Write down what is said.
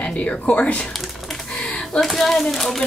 End of your cord. Let's go ahead and open